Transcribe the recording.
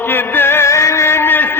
Gidelim.